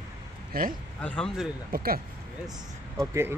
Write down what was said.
हैं? अल्हम्दुलिल्लाह। पक्का? यस। ओके।